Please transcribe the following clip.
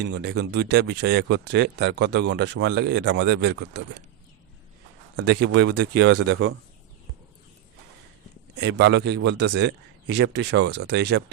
3 ঘন্টা। এখন দুইটা বিষয় একত্রে তার কত ঘন্টা সময় লাগে এটা আমাদের বের করতে হবে। দেখি বইয়ের ভিতরে কী আছে। দেখো, এই বালকে বলতেছে হিসাবটি সহজ, অর্থাৎ হিসাবটি।